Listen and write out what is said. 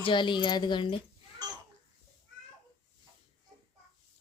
జాలీగా అదిగోండి.